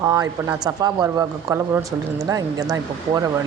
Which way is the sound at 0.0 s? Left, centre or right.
Centre.